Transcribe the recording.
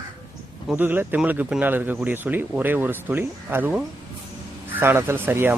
முதுகில் திமிலுக்கு பின்னால் இருக்கக்கூடிய சுழி ஒரே ஒரு சுழி, அதுவும் ஸ்தானத்தில் சரியாக.